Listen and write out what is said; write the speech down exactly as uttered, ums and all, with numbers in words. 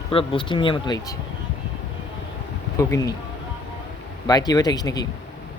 পুরো বস্তি মেয়ের মতো লাগছে, ফকিন্নি। বাড়িতে এভাবে থাকিস নাকি?